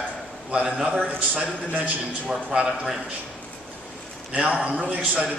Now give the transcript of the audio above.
Will add another exciting dimension to our product range. Now, I'm really excited.